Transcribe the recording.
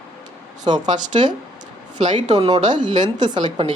So first flight ஒன்னோட length select பண்ணி.